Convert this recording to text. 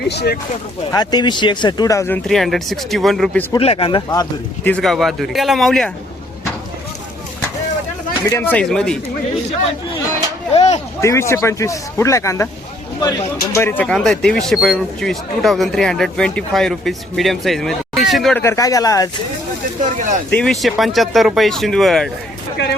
हा 2361, ₹2361. कुठला आहे कांदा? तीसगाव बहादुरी. गेला माऊल्या मीडियम साईज मध्ये 2325. कुठला आहे कांदा? कुंभारीचा कांदा आहे. 2325, ₹2325 medium size मध्ये. शिंदवडकर काय गेला आज? 2375 रुपये शिंदवड.